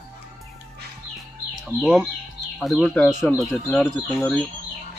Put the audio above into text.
സംഭവം അടിപൊളി ടേസ്റ്റ് ഉണ്ടോ ചെട്ടിനാട് ചിക്കൻ കറി.